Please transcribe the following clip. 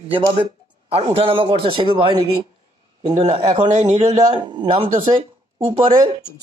যেভাবে আর উঠানামা করছে সেভাবে হয় নাকি, কিন্তু না, এখন এই নিডলটা নামতেছে উপরে।